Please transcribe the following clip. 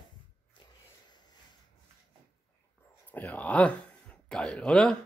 Ja, geil, oder?